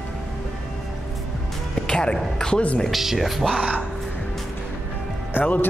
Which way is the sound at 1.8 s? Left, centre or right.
Left.